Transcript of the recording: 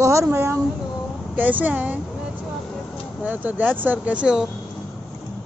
जोहर ma'am, कैसे हैं? मैं तो जैद सर, कैसे हो?